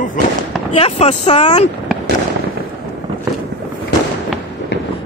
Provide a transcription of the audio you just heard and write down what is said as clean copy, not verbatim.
Ja, for søren.